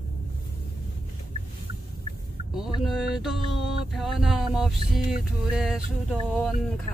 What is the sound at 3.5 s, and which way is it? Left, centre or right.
Music, centre.